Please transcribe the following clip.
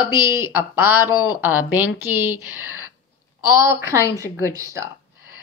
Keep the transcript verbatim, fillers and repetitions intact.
Tubby, a bottle, a binky, all kinds of good stuff.